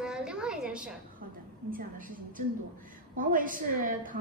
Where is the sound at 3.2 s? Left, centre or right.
Right.